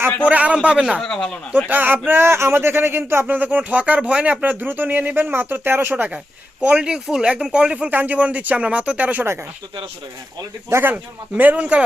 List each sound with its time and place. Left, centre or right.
0.3 s speech: right
0.9 s speech: centre
1.7 s speech: right
6.7 s speech: centre
7.9 s speech: right
10.7 s speech: right
10.9 s speech: right